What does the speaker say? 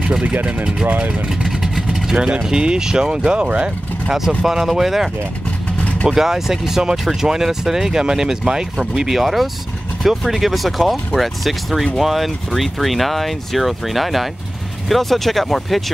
Really get in and drive and turn the key, show and go, right? Have some fun on the way there. Yeah. Well, guys, thank you so much for joining us today. Again, my name is Mike from Webe Autos. Feel free to give us a call. We're at 631-339-0399. You can also check out more pictures.